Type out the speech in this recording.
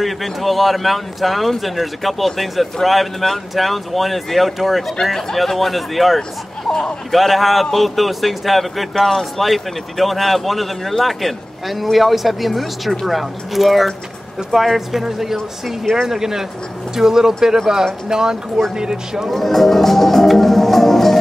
You've been to a lot of mountain towns, and there's a couple of things that thrive in the mountain towns. One is the outdoor experience, and the other one is the arts. You got to have both those things to have a good balanced life, and if you don't have one of them, you're lacking. And we always have the Amuse Troupe around, who are the fire spinners that you'll see here, and they're going to do a little bit of a non-coordinated show.